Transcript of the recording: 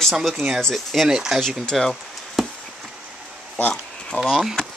I'm looking at it in it, as you can tell. Wow, hold on.